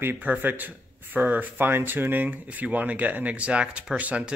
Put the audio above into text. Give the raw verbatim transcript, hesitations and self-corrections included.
Be perfect for fine tuning if you want to get an exact percentage.